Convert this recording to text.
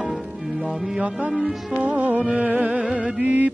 La mia canzone di.